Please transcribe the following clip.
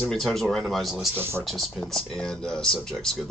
Many times we'll randomize a list of participants and subjects. Good